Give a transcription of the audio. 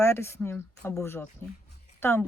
Вересні або в жовтні. Там.